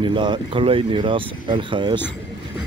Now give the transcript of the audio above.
Kolejny raz LHS.